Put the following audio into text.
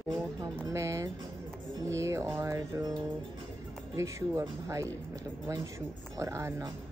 वो हम, मैं, ये और रिशु और भाई, मतलब वंशु और आरना।